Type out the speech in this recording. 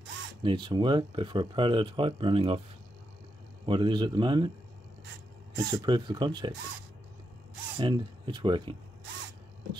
Needs some work, but for a prototype running off what it is at the moment, it's a proof of concept, and it's working.